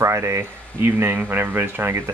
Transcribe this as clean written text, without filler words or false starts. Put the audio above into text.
Friday evening when everybody's trying to get the